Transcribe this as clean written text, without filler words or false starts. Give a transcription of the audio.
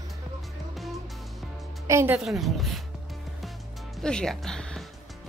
31,5. Dus ja.